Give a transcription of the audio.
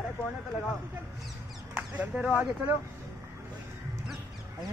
अरे कोने पे लगाओ, चलते रहो आगे चलो।